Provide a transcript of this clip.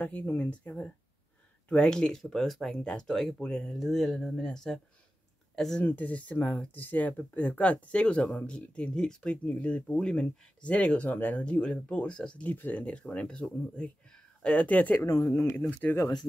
Nok ikke nogen mennesker, vel? Du har ikke læst på brevsprækken, der står ikke, at boligen er ledig eller noget, men altså sådan, det ser ikke ud som om det er en helt spritny ledig bolig, men det ser ikke ud som om der er noget liv eller beboelse, og så lige pludselig en dag, så kommer der en person ud, ikke? Og det har jeg talt med nogle stykker om, og sådan,